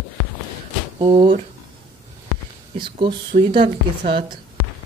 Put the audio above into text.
और इसको सुई धागे के साथ।